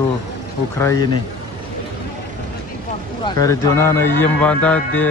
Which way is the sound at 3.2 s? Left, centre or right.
Centre.